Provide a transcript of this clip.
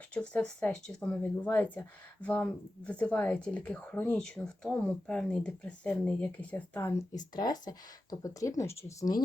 Якщо все, що з вами відбувається, вам визиває тільки хронічну втому, певний депресивний якийсь стан і стреси, то потрібно щось змінювати.